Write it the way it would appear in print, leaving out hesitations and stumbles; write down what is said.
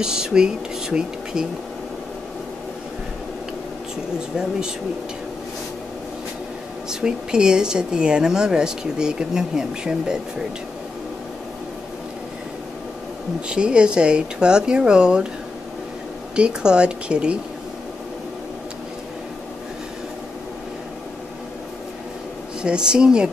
Sweet, sweet pea. She is very sweet. Sweet Pea is at the Animal Rescue League of New Hampshire in Bedford. And she is a 12-year-old declawed kitty. She's a senior.